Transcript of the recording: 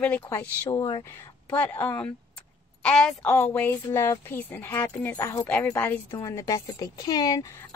Really quite sure. But as always, love, peace, and happiness. I hope everybody's doing the best that they can.